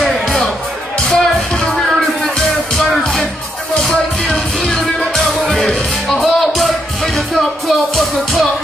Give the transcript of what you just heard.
Yo, fire from the rear, this is damn spider shit. In my right ear, clear than an avalanche. A hard right, make a top club, bust a top.